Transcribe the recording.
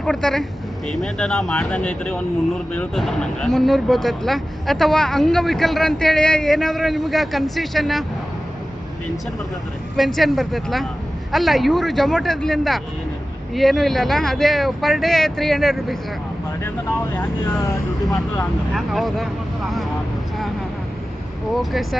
ಕೊಡ್ತಾರೆ? ಪೇಮೆಂಟ್ ನಾ ಮಾಡ್ದಂಗೆ ಐತ್ರಿ, ಒಂದು 300 ಬೀಳ್ತೈತ್ರಿ ನಂಗೆ. 300 ಬೀಳ್ತೈತಲ್ಲ. ಅಥವಾ ಅಂಗವಿಕಲರು ಅಂತೇಳಿ ಏನಾದರೂ ನಿಮ್ಗೆ ಕನ್ಸೆಷನ್? ಪೆನ್ಷನ್ ಬರ್ತೈತ್ರಿ. ಪೆನ್ಷನ್ ಬರ್ತೈತಲ್ಲ. ಅಲ್ಲ, ಇವರು ಜೊಮ್ಯಾಟೋದ್ಲಿಂದ? ಏನಿಲ್ಲ. ಏನೂ ಇಲ್ಲಲ್ಲ. ಅದೇ per day ₹300. Per day ಅಂದ್ರೆ ನಾವು ಹೆಂಗೆ ಡ್ಯೂಟಿ ಮಾಡ್ತೀವಿ ಹಂಗೆ. ಹೌದಾ? ಹಾಂ, okay sir.